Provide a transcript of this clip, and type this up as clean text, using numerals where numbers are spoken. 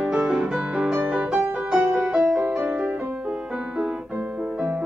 (no speech)